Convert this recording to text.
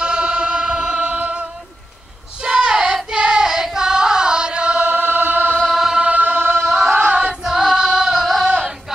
Și fiecare.